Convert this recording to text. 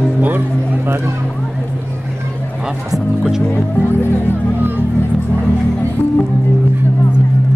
Bor, Fragen? Ah, Fasan Koço.